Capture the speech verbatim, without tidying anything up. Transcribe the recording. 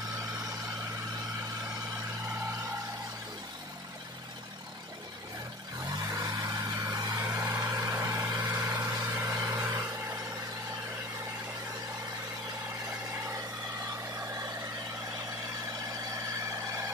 (no speech)